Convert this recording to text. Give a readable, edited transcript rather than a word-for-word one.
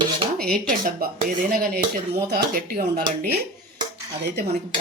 కదా, ఎయిర్టెల్ డబ్బా ఏదైనా కానీ ఎయిర్టెల్ మూత గట్టిగా ఉండాలండి. అదైతే మనకి.